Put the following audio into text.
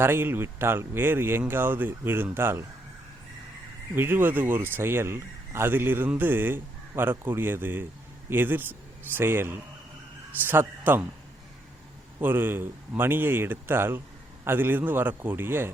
தரையில் விட்டால் வேறு எங்காவது விழுந்தால், விழுவது ஒரு செயல், அதிலிருந்து வரக்கூடியது எதிர் செயல். சத்தம், ஒரு மணியை எடுத்தால் அதிலிருந்து வரக்கூடிய.